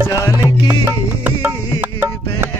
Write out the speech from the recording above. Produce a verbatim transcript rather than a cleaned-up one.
Janaki.